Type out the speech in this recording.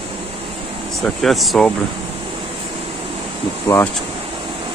Isso aqui é sobra do plástico.